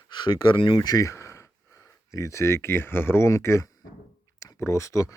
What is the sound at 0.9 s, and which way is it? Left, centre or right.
Speech, left.